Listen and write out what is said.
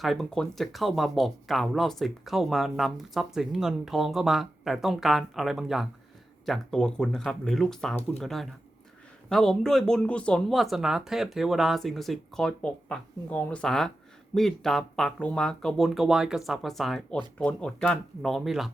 ครบางคนจะเข้ามาบอกกล่าวเล่าสิบเข้ามานำทรัพย์สินเงินทองเข้ามา แต่ต้องการอะไรบางอย่าง จากตัวคุณนะครับ หรือลูกสาวคุณก็ได้นะ ครับผมด้วยบุญกุศลวาสนาเทพเทวดาสิ่งศักดิ์สิทธิ์คอยปกปักคุ้มครองรักษา มีดดาบปักลงมากระวนกระวายกระสับกระส่ายอดทนอดกลั้นนอนไม่หลับ